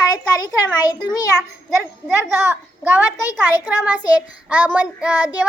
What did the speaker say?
शाळेत कार्यक्रम आहे, तुम्ही या. जर जर गावात काही कार्यक्रम असेल, देवा.